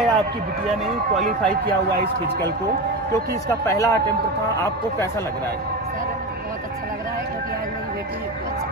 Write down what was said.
आपकी बिटिया ने क्वालिफाई किया हुआ है इस फिजिकल को, क्योंकि इसका पहला अटेम्प्ट था, आपको कैसा लग रहा है? सर बहुत अच्छा लग रहा है क्योंकि आज मेरी बेटी कुछ।